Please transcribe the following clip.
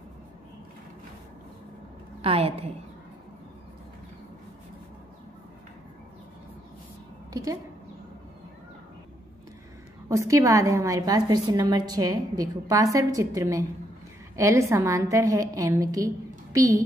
आयत है। ठीक है, उसके बाद है हमारे पास प्रश्न नंबर 6। देखो, पार्श्व चित्र में L समांतर है M के, P।